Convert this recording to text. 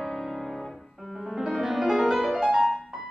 (no speech)